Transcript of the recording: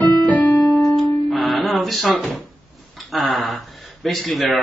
Now this song, basically there